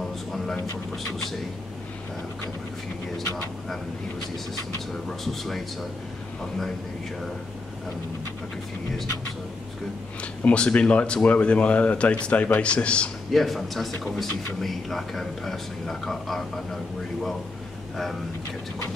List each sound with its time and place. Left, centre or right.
5.2 s speech: centre
10.4 s a man's voice: left
13.3 s speech: centre